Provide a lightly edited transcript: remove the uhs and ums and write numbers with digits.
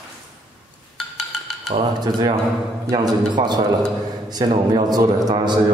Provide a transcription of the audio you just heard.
好了，就这样，样子已经画出来了。现在我们要做的当然是。